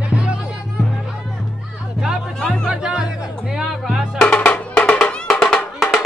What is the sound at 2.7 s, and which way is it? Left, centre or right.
Music, centre.